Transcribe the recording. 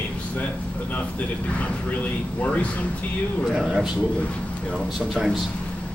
Is that enough that it becomes really worrisome to you? Or? Yeah, absolutely. You know, sometimes.